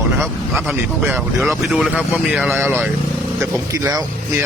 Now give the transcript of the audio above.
นะครับร้านผัดหมี่ป้าแววเดี๋ยวเราไปดูนะครับว่ามีอะไรอร่อย แต่ผมกินแล้วมี